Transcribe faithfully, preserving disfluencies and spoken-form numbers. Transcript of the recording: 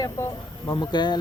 അപ്പോൾ മമ്മൂക്ക.